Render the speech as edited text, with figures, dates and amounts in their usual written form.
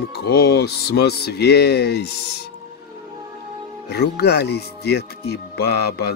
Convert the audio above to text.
космос весь. Ругались дед и баба.